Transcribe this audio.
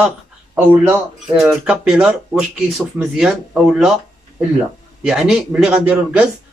أو لا ال capillaire واش كيصف مزيان أو لا لا. يعني ملي غنديروا الغاز.